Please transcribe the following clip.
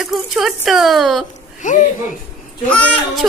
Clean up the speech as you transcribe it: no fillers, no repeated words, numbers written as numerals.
খুব ছোট্ট।